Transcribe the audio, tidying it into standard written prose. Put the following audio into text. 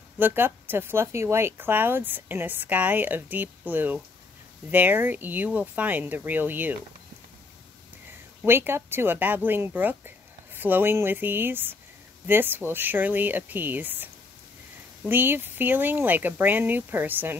Look up to fluffy white clouds in a sky of deep blue. There you will find the real you. Wake up to a babbling brook, flowing with ease. This will surely appease. Leave feeling like a brand new person.